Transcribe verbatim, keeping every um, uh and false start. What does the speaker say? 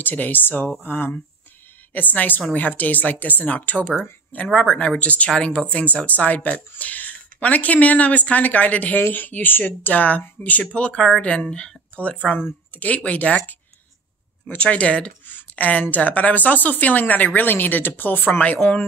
Today. So um, it's nice when we have days like this in October. And Robert and I were just chatting about things outside, but when I came in, I was kind of guided, hey, you should, uh, you should pull a card and pull it from the Gateway deck, which I did. And, uh, but I was also feeling that I really needed to pull from my own.